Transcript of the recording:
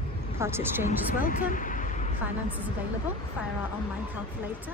Part exchange is welcome. Finance is available via our online calculator.